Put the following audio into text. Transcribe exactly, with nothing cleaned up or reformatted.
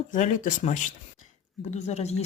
Взагалі-то смачно. Буду зараз їсти.